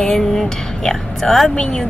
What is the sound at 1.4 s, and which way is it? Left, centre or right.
Speech, left.